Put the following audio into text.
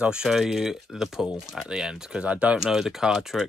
I'll show you the pull at the end because I don't know the card trick.